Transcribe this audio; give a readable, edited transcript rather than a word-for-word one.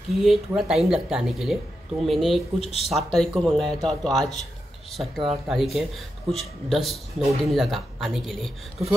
कि ये थोड़ा टाइम लगता है आने के लिए। तो मैंने कुछ 7 तारीख को मंगाया था, तो आज 17 तारीख है, तो कुछ 10-9 दिन लगा आने के लिए। तो थोड़ा।